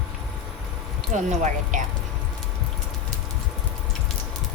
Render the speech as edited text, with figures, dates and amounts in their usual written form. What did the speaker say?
ഇതൊന്ന് വഴറ്റാം.